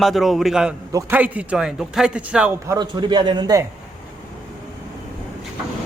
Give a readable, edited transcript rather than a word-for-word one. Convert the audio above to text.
한마디로 우리가 록타이트 있죠. 록타이트 칠하고 바로 조립해야 되는데.